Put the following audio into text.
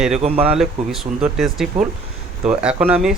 এরকম বানালে খুবই সুন্দর টেস্টিফুল। তো এখন আমি